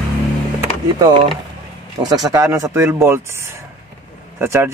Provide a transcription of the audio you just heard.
Dito, itong saksakanan sa 12 volts sa charger.